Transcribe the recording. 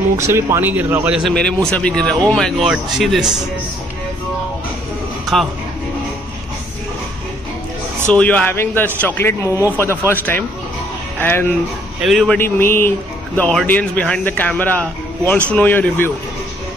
मुंह से भी पानी गिर रहा होगा जैसे मेरे मुंह से अभी गिर रहा है। Oh my God, see this. खाओ। So you are having the chocolate momo for the first time and everybody, me, the audience behind the camera wants to know your review.